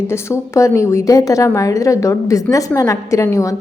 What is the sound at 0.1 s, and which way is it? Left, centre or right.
A woman's voice, left.